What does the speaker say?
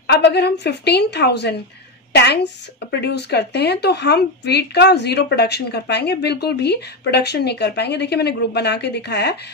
अब अगर हम 15,000 टैंक्स प्रोड्यूस करते हैं तो हम वीट का जीरो प्रोडक्शन कर पाएंगे, बिल्कुल भी प्रोडक्शन नहीं कर पाएंगे। देखिए मैंने ग्रुप बना के दिखाया है।